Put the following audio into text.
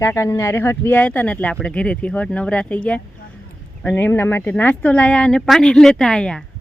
કાકાની નારે હટ વી હતા ને, એટલે આપણે ઘરેથી હટ નવરા થઈ ગયા અને એમના માટે નાસ્તો લાયા અને પાણી લેતા આવ્યા.